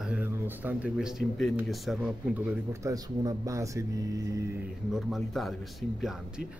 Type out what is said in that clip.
Nonostante questi impegni che servono appunto per riportare su una base di normalità di questi impianti,